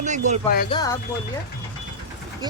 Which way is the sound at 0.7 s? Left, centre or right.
Centre.